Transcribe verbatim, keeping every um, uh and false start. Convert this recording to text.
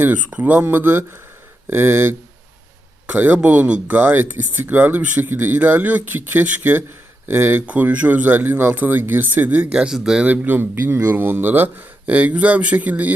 Henüz kullanmadı. E, kaya balonu gayet istikrarlı bir şekilde ilerliyor ki keşke e, koruyucu özelliğin altına girseydi. Gerçi dayanabiliyor mu bilmiyorum onlara. E, güzel bir şekilde.